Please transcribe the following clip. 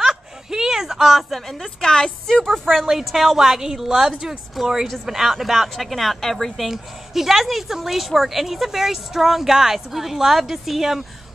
He is awesome, and this guy, super friendly, tail wagging. He loves to explore. He's just been out and about checking out everything. He does need some leash work, and he's a very strong guy, so we would love to see him.